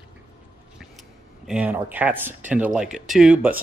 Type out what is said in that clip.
And our cats tend to like it too, but